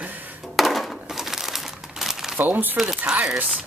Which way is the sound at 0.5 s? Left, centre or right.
Centre.